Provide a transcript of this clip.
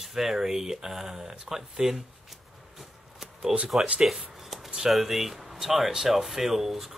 It's quite thin, but also quite stiff. So the tyre itself feels